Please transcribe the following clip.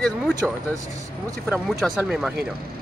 Es mucho, entonces es como si fuera mucha sal, me imagino.